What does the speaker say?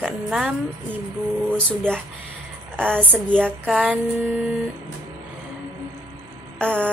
Keenam, Ibu sudah sediakan.